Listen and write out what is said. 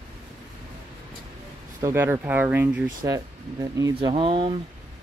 Still got our Power Rangers set that needs a home.